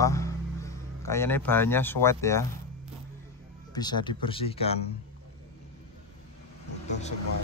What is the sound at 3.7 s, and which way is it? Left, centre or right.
Speech, centre.